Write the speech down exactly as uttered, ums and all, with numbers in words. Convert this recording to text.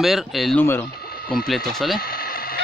Ver el número completo, ¿sale?